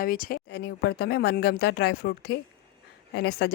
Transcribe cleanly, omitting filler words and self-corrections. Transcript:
છે. તેની ઉપર તમે મનગમતા ડ્રાયફ્રૂટથી એને સજાવી.